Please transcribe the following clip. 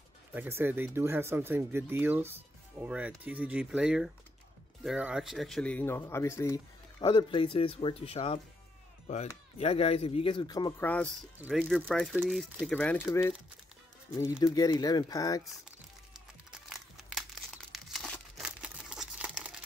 Like I said, they do have sometimes good deals over at TCGplayer. There are actually, you know, obviously other places where to shop. But yeah, guys, if you guys would come across a very good price for these, take advantage of it. I mean, you do get 11 packs.